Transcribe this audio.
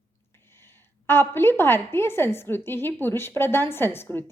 आपली भारतीय संस्कृती ही पुरुषप्रधान संस्कृती.